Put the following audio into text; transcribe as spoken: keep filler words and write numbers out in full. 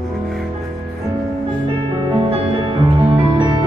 (no speech)